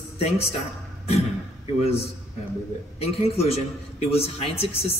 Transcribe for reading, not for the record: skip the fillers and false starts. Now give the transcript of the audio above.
Thanks to it was in conclusion, it was Heinzig's